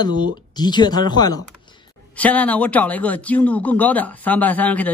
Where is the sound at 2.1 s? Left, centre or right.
Centre.